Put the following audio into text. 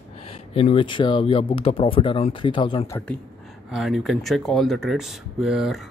in which we have booked the profit around 3030, and you can check all the trades where